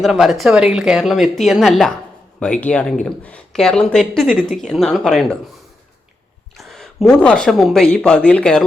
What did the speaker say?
കേന്ദ്രം വരച്ച വരയിൽ കേരളം എത്തി എന്നല്ല, വൈകിയാണെങ്കിലും കേരളം തെറ്റ് തിരുത്തി എന്നാണ് പറയേണ്ടത്. 3 വർഷം മുമ്പേ ഈ പദ്ധതിയിൽ കേരളം